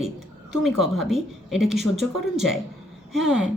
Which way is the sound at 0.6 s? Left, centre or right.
Centre.